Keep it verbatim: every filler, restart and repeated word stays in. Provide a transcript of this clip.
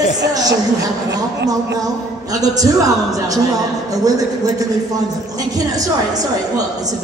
So you have an album out now? I got two albums out right Two albums. now. And where, they, where can they find that? And can I, sorry, sorry. Well, it's